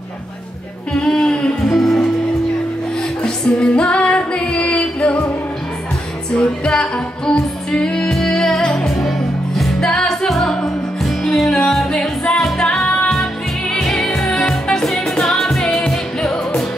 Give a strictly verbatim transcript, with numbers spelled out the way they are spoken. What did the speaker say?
М-м-м. Наш си минорный блюз тебя отпустит, дождем минорным затопит. Наш си минорный блюз.